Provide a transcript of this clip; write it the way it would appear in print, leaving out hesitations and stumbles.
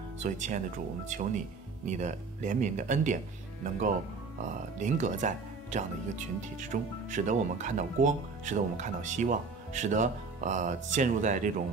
所以，亲爱的主，我们求你，你的怜悯的恩典能够临格在这样的一个群体之中，使得我们看到光，使得我们看到希望，使得陷入在这种。